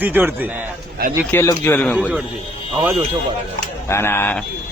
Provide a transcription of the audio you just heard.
જોરથી. હજુ કે લોક જોર में બોલો. જોરથી, અવાજ ઓછો પડે છે. અને.